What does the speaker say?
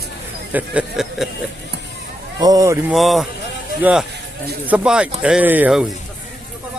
ဟောဒီမှာကစပိုက်အေးဟုတ်ပြီ။